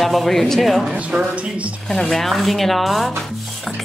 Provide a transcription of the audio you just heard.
Over here too. Mr. Artiste. Kind of rounding it off.